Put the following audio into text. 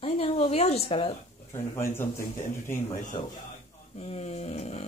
I know. Well, we all just got up. I'm trying to find something to entertain myself.